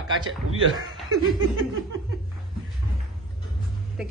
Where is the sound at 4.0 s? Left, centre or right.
Centre.